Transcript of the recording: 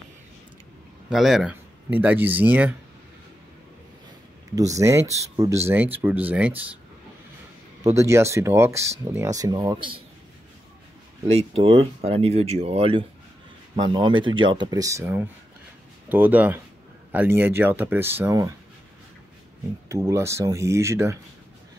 Galera, unidadezinha 200 por 200 por 200, toda de aço inox, toda em aço inox. Leitor para nível de óleo, manômetro de alta pressão, toda a linha de alta pressão, ó, em tubulação rígida.